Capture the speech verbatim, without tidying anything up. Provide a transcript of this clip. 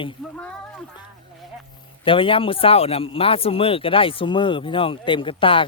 แต่ว่ายามมื้อเช้าน่ะมาซุมื้อก็ได้ซุมื้อพี่น้องเต็มกระตา